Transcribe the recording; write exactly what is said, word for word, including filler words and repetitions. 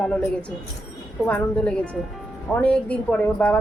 ভালো লেগেছে, খুব আনন্দ লেগেছে। অনেক দিন পরে ওর বাবা।